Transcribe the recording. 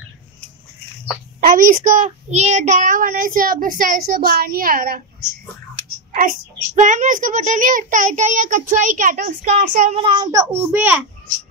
अभी इसको ये डरा हुआ ना, इसे अब साइड से बाहर नहीं आ रहा। मैम इसका पता नहीं टाइटा या कछुआ ही कहते हैं, उसका असल में नाम तो उबे है।